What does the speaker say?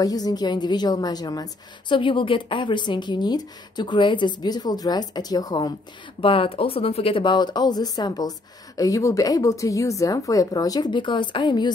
By using your individual measurements. So you will get everything you need to create this beautiful dress at your home. But also don't forget about all these samples. You will be able to use them for your project because I am using